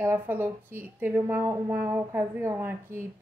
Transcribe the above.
Ela falou que teve uma ocasião lá que